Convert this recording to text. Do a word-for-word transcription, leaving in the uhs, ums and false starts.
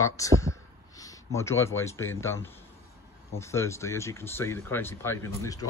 But my driveway is being done on Thursday. As you can see, the crazy paving on this driveway.